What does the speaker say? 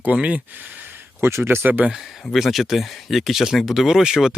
І хочу для себе визначити, який часник буду вирощувати.